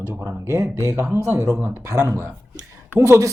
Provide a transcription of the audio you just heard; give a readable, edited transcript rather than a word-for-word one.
먼저 보라는 게 내가 항상 여러분한테 바라는 거야. 동사 어디?